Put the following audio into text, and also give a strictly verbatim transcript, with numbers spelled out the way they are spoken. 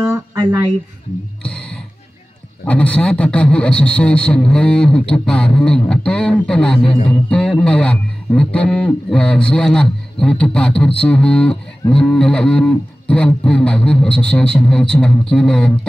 Alive. Amasa taka hi association hei hi ki pa rimeng aton tena nen ding te maya mitin ziana hi ki pa thur chi hi min nela in tiang pui mai hi association hei chuma hin kilom.